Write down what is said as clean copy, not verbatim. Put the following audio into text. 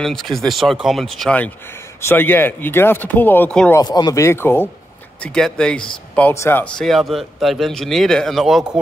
Because they're so common to change. So yeah, you're gonna have to pull the oil cooler off on the vehicle to get these bolts out. See how they've engineered it, and the oil cooler.